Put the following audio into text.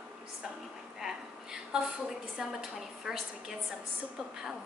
Something like that. Hopefully December 21st we get some superpower.